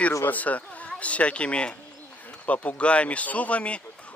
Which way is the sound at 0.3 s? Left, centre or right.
Left.